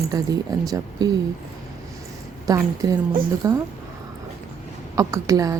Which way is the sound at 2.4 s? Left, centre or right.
Centre.